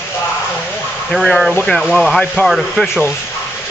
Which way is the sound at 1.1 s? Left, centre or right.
Centre.